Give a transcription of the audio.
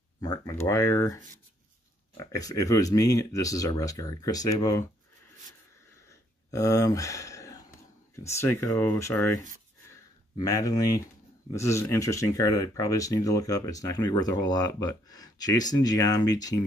Mark McGwire. If it was me, this is our best card. Chris Sabo. Canseco, sorry. Mattingly. This is an interesting card I probably just need to look up. It's not going to be worth a whole lot, but Jason Giambi, Team